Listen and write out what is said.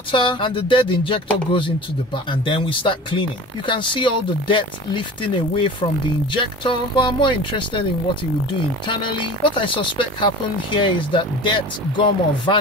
And the dead injector goes into the back, and then we start cleaning. You can see all the dirt lifting away from the injector, but I'm more interested in what it will do internally. What I suspect happened here is that dirt, gum or varnish